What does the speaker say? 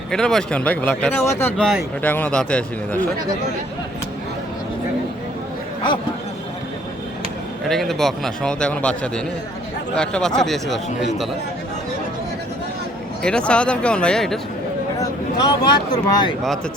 এটার বয়স কেমন ভাই ব্ল্যাকটার? এটা ওতাত ভাই। এটা এখনো দাঁতে আসেনি দর্শক। এটা কিন্তু বক না, সম্ভবত এখনো বাচ্চা দেয়নি। একটা বাচ্চা দিয়েছে দর্শক, এই যে তলা। এটা চাওয়া দাম কেমন ভাইয়া এটার? 72 ভাই। 72।